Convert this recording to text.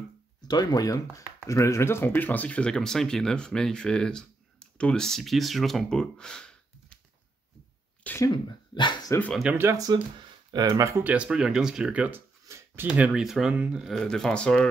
Taille moyenne. Je m'étais trompé, je pensais qu'il faisait comme 5 pieds 9, mais il fait autour de 6 pieds si je me trompe pas. Crime! C'est le fun comme carte, ça. Marco Kasper, Young Guns Clear Cut. Puis Henry Thrun, défenseur.